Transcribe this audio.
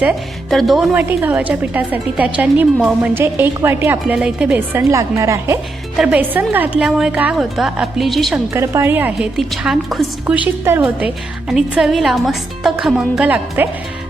तर 2 वाटी गव्हाच्या पिठासाठी त्याच्या निम्म म्हणजे 1 वाटी आपल्याला इथे बेसन लागणार आहे. तर बेसन घातल्यामुळे काय होतं, आपली जी शंकरपाळी आहे ती छान खुसखुशीत तर होते आणि चवीला मस्त खमंग लागते.